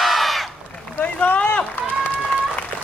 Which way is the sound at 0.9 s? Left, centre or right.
Left.